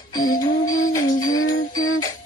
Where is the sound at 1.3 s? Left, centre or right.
Left.